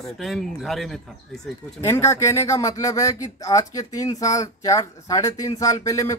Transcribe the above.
Time घरे में था, ऐसे कुछ नहीं। इनका कहने का मतलब है कि आज के 3 साल 4 3.5 साल पहले मैं।